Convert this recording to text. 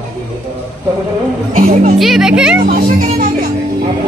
কি দেখি?